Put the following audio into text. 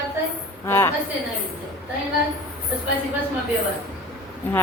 હા. Bus stand આવી જાય ત્રણ વાર, પછી પાછી બસમાં બે વાર. હા.